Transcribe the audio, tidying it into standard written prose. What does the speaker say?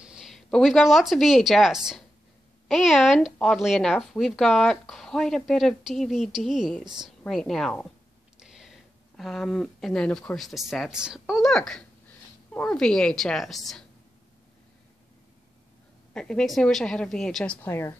But we've got lots of VHS. And oddly enough, we've got quite a bit of DVDs right now. And then, of course, the sets. Oh, look, more VHS. It makes me wish I had a VHS player.